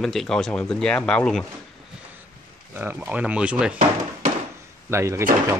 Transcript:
Anh chị coi xong em tính giá em báo luôn rồi. Đó, bỏ cái 50 xuống đây. Đây là cái chậu tròn.